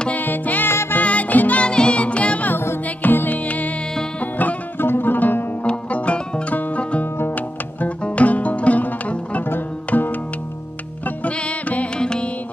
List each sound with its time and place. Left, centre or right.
0.1 s music: left
1.6 s music: left
2.5 s music: left
3.0 s music: left
4.7 s music: left
5.6 s music: left
6.5 s music: left
11.1 s music: left
12.0 s music: centre